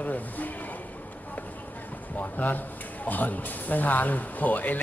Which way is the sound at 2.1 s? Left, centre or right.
Left.